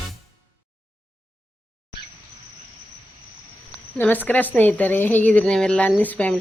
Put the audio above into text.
ನಮಸ್ಕಾರ ಸ್ನೇಹಿತರೆ, ಹೇಗಿದ್ದೀರಿ ನೀವೆಲ್ಲ? ಅನ್ನಿಸ್ ಫ್ಯಾಮಿಲಿ.